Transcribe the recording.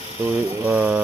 तो।